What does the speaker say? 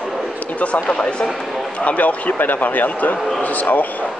Interessanterweise haben wir auch hier bei der Variante, das ist auch